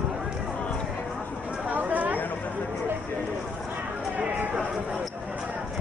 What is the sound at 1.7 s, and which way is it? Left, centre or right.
Chatter, right.